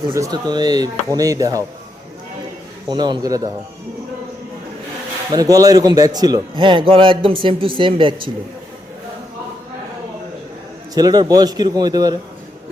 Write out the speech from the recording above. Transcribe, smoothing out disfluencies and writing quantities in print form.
ফুটেজটা তুমি ফোনেই দেখাও, ফোনে অন করে দেখাও। মানে গলা এরকম ব্যাগ ছিল? হ্যাঁ, গলা একদম same to same bag ছিল। ছেলেটার বয়স কিরকম হইতে পারে?